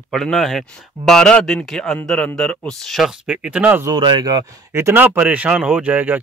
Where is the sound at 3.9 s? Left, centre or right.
Right.